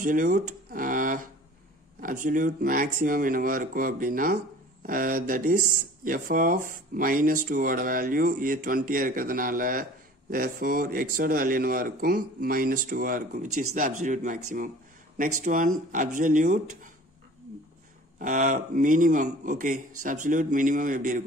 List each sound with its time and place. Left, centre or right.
0.0 s speech: right
15.4 s speech: right
18.2 s speech: right